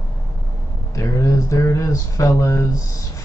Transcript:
There it is, fellas.